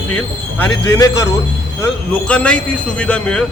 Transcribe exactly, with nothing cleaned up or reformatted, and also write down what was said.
आणि जेणेकरून अ, लोकांनाही ती सुविधा मिळेल.